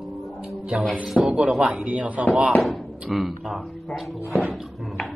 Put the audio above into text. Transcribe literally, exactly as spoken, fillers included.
讲了说过的话一定要算话。嗯。啊。嗯。